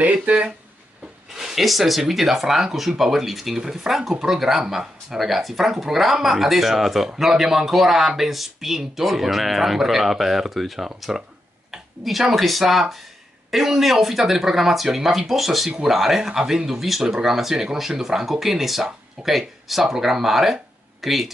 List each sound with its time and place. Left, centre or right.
0.0 s speech: right
1.3 s a sound: centre
1.6 s speech: centre